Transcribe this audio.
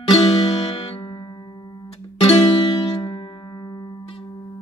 (no speech)